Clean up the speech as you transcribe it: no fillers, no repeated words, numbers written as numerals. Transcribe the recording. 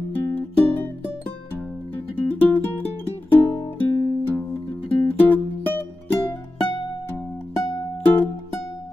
(no speech)